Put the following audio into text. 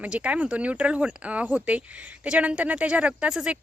म्हणजे काय म्हणतो, न्यूट्रल होते. त्याच्यानंतर ना त्याच्या रक्ताचं जे